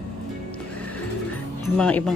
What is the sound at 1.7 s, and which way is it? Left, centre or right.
Speech, centre.